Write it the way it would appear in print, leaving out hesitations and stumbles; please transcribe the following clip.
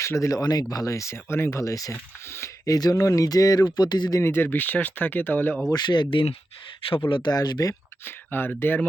মশলা দিলে অনেক ভালো হয়েছে, অনেক ভালো হয়েছে। এই জন্য নিজের প্রতি যদি নিজের বিশ্বাস থাকে তাহলে অবশ্যই একদিন সফলতা আসবে। আর দেড়।